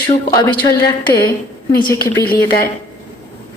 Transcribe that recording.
সুখ অবিচল রাখতে নিজেকে বিলিয়ে দেয়।